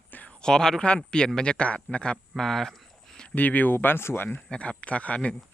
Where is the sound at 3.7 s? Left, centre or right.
Left.